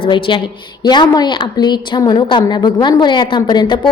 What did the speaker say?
वाजवायची आहे. यामुळे आपली इच्छा, मनोकामना भगवान भोलेनाथांपर्यंत.